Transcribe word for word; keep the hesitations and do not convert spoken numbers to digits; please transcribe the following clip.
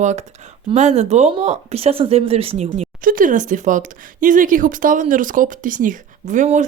Факт. У мене вдома п'ятдесят сантиметрів снігу. чотирнадцятий факт. Ні за яких обставин не розкопати сніг, бо ви можете.